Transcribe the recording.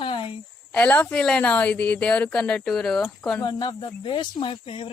ఎలా ఫీల్ అయినావు ఇది Devarakonda tour? One of the best, my favourite.